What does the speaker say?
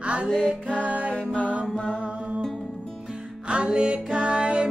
Alekai mama, alekai.